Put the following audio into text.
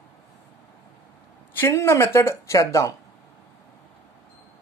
చిన్న మెథడ్ చేద్దాం.